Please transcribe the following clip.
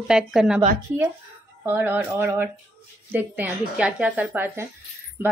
Pack करना बाकी है और देखते हैं अभी क्या क्या कर पाते हैं।